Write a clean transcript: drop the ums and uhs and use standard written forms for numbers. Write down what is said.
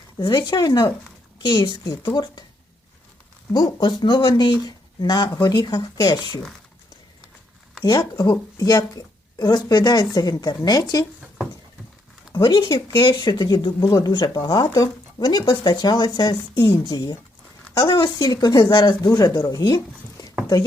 Звичайно, київський торт був оснований на горіхах кешю. Як розповідається в інтернеті, горіхів кешю тоді було дуже багато, вони постачалися з Індії. Але оскільки вони зараз дуже дорогі, то